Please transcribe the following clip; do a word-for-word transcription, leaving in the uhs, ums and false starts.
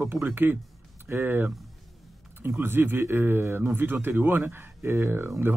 Eu publiquei, é, inclusive, é, num vídeo anterior, né, é, um